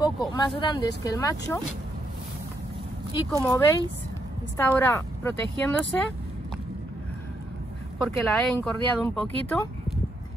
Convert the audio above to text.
Poco más grandes que el macho y como veis está ahora protegiéndose porque la he incordiado un poquito.